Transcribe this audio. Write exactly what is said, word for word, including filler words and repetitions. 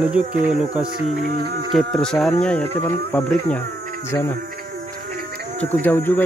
Menuju ke lokasi, ke perusahaannya ya teman, pabriknya di sana. Cukup jauh juga.